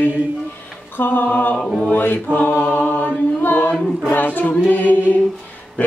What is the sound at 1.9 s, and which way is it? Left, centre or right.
Chant, left.